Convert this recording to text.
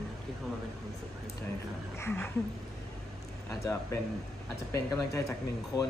ที่เข้ามาเป็นความสุขให้ ใช่ครับ ค่ะ อาจจะเป็นกำลังใจจากหนึ่งคน